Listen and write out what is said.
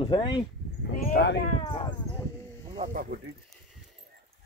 Vem. Vamos lá para Rodrigues.